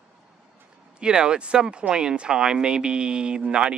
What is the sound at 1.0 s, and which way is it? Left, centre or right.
Speech, right.